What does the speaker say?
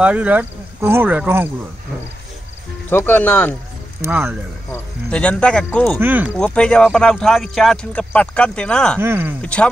गाड़ी ले, तुहूँ ले, तुहूँ ले। थोका नान। नान ले। हाँ। तो जनता कक्कू, वो पे जब अपना उठा के चार ठन का पटकन थे ना, तो 6